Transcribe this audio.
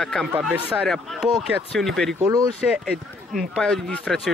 Campo avversaria, poche azioni pericolose e un paio di distrazioni.